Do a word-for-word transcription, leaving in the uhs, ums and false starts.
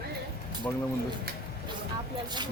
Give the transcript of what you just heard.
बघ ना म्हणलं.